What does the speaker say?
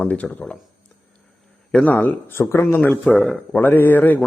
സംബന്ധിച്ചിടത്തോളം. എന്നാൽ ശുക്രന്റെ നിൽപ്പ് വളരെയേറെ.